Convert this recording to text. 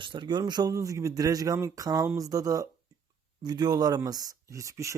Görmüş olduğunuz gibi Direc Gaming kanalımızda da videolarımız hiçbir şey.